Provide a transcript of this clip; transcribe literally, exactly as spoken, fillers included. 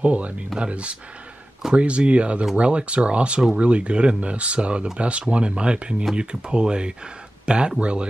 Pull. I mean, that is crazy. Uh, the relics are also really good in this. Uh, the best one, in my opinion, you could pull a bat relic.